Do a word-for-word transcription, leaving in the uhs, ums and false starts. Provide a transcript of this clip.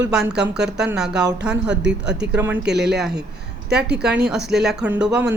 बांधकाम करताना गावठाण हद्दीत अतिक्रमण केलेले आहे. त्या ठिकाणी असलेल्या खंडोबा.